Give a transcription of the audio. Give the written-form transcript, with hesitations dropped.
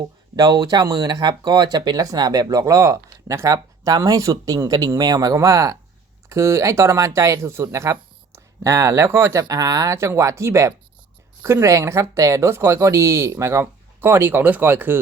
เดาเจ้ามือนะครับ ก็จะเป็นลักษณะแบบหลอกล่อนะครับทำให้สุดติ่งกระดิ่งแมวหมายความว่า คือไอ้ทรมานใจสุดๆนะครับ แล้วก็จะหาจังหวะที่แบบ ขึ้นแรงนะครับ แต่โดสคอยก็ดีหมายความก็ดีของโดสคอยคือ